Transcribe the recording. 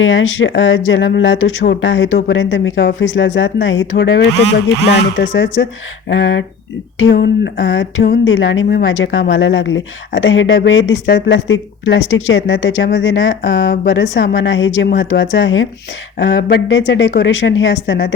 श्रेयांश जन्मला, तो छोटा आहे तोपर्यंत मी काय ऑफिसला जात नाही. थोडा वेळ ते बघितलं आणि तसंच ठेवून दिलं आणि मी माझ्या कामाला लागले. आता हे डबे दिसतात प्लास्टिकचे आहेत ना, त्याच्यामध्ये ना बरंच सामान आहे जे महत्त्वाचं आहे. बड्डेचं डेकोरेशन हे असतं ना.